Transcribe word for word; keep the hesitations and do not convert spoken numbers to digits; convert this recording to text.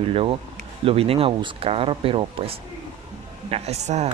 Y luego lo vienen a buscar, pero pues esa.